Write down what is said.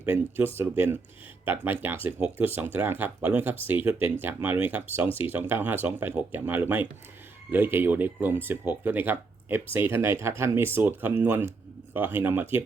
เป็นชุดสรุปเด่นตัดมาจาก 16 ชุด2ตารางครับบอลลุ่นครับ4ชุดเด่นจะมาหรือไม่ครับ 2 4 2 9 5 2 8 6 จะมาหรือไม่ หรือจะอยู่ในกลุ่ม 16 ชุดนะครับ FC ท่านใดถ้าท่านมีสูตรคำนวณก็ให้นำมาเทียบ